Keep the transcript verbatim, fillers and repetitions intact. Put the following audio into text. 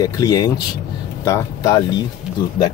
É cliente, tá? Tá ali do, da